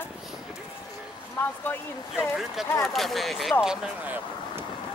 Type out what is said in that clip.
Man ska inte Jag brukar torka mig i häda mot islam. häcken med den här.